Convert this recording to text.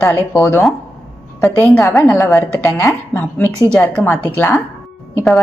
போதும். இப்போ தேங்காவை நல்லா வறுத்துட்டேங்க. மிக்சி ஜாருக்கு மாற்றிக்கலாம். இப்போ.